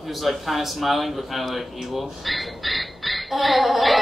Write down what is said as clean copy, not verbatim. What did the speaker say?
He was like kind of smiling, but kind of like evil.